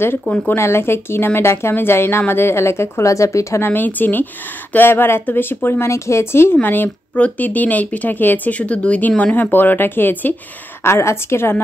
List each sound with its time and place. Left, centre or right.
0.3 s speech: left
0.6 s speech: left
3.6 s speech: left
5.9 s speech: left
6.5 s speech: left
7.2 s speech: left
8.5 s speech: left
10.8 s speech: left